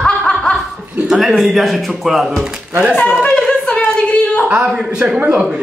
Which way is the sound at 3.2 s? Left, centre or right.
Centre.